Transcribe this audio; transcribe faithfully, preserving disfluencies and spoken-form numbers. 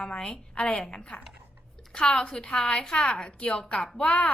ไหมอะไรอย่างนั้นค่ะ ข่าวสุดท้ายค่ะ เกี่ยวกับว่า